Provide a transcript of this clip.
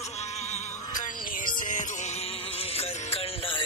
கண்ணீர் சேரும் கற்கண்டாய்.